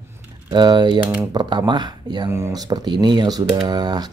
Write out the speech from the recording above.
Yang pertama yang seperti ini yang sudah.